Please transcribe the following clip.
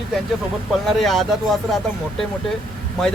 त्यांच्यासोबत पळणारे आदात वासरं आता मोठे मोठे मैदान.